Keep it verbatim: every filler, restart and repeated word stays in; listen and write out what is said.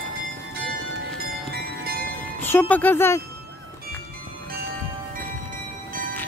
Что показать?